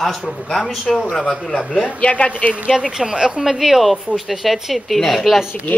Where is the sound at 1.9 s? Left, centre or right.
Left.